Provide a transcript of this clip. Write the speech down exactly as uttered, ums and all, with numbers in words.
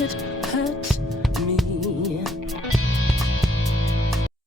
Hurt me.